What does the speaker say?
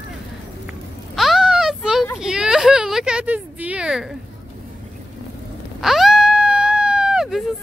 Ah, so cute! Look at this deer. Ah, this is